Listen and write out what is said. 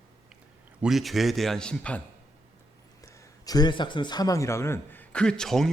우리 죄에 대한 심판, 죄의 삯은 사망이라는 그 정의.